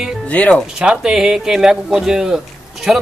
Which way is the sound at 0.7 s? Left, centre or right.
Centre.